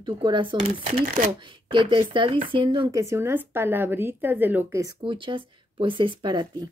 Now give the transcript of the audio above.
Tu corazoncito que te está diciendo, aunque sea unas palabritas de lo que escuchas, pues es para ti.